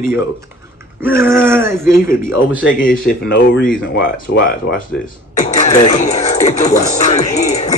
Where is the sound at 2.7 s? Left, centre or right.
Left.